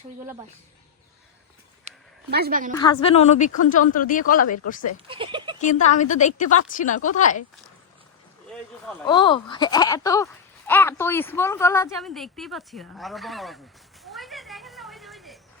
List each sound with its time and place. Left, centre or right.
2.3 s a woman's voice: right
2.7 s a woman's voice: centre
5.0 s a sound: centre
5.6 s a woman's voice: centre
9.0 s a woman's voice: centre
14.0 s cat: centre